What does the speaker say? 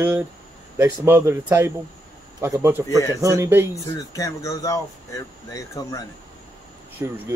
They smother the table like a bunch of freaking honeybees. As soon as the camera goes off, they come running. Shooter's good.